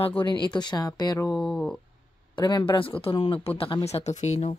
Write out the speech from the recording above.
Bago rin ito siya, pero remembrance ko ito nung nagpunta kami sa Tofino.